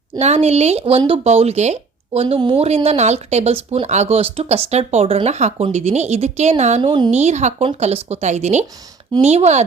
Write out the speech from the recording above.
ನಾನಿಲ್ಲಿ ಒಂದು ಬೌಲ್ಗೆ ಒಂದು 3ರಿಂದ 4 ಟೇಬಲ್ ಸ್ಪೂನ್ ಆಗೋಷ್ಟು ಕಸ್ಟರ್ಡ್ ಪೌಡ್ರನ್ನ ಹಾಕ್ಕೊಂಡಿದ್ದೀನಿ. ಇದಕ್ಕೆ ನಾನು ನೀರು ಹಾಕ್ಕೊಂಡು ಕಲಿಸ್ಕೊತಾ ಇದ್ದೀನಿ. ನೀವು.